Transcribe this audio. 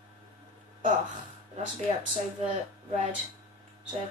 Oh, it has to be outside the red. So.